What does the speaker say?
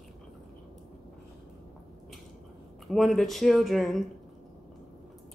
One of the children.